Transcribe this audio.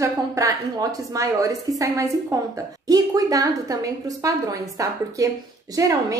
Já comprar em lotes maiores que saem mais em conta. E cuidado também para os padrões, tá? Porque geralmente